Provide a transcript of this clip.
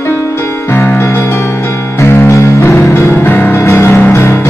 (no speech)